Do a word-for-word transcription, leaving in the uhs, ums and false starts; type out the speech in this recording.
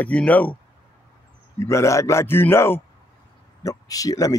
You know. You better act like you know. No, shit, let me.